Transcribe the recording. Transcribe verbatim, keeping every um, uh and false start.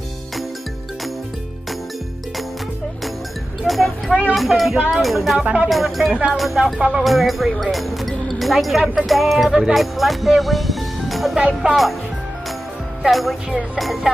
You'll get three or four males and they'll follow a female and they'll follow her everywhere. They jump about and they flap their wings and they fight. So which is so.